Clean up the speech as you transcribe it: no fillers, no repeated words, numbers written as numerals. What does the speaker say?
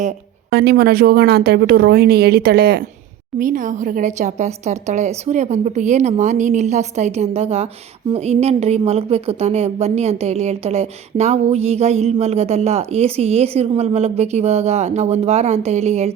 ಬನ್ನಿ ಮನೋಜ್ ಹೋಗೋಣ ಅಂತ ಹೇಳ್ಬಿಟ್ಟು ರೋಹಿಣಿ ಎಳಿತಾಳೆ. ಮೀನಾ ಹೊರಗಡೆ ಚಾಪೆ ಹಾಸ್ತಾ ಇರ್ತಾಳೆ. ಸೂರ್ಯ ಬಂದ್ಬಿಟ್ಟು ಏನಮ್ಮ ನೀನು ಇಲ್ಲಿ ಹಾಸ್ತಾ ಇದೀಯ ಅಂದಾಗ, ಇನ್ನೇನ್ರಿ ಮಲಗಬೇಕು ತಾನೇ ಬನ್ನಿ ಅಂತ ಹೇಳಿ ಹೇಳ್ತಾಳೆ. ನಾವು ಈಗ ಇಲ್ಲಿ ಮಲಗೋದಲ್ಲ, AC ರೂಮಲ್ಲಿ ಮಲಗಬೇಕು ಇವಾಗ ನಾವು ಒಂದು ವಾರ ಅಂತ ಹೇಳಿ ಹೇಳ್ತಾಳೆ.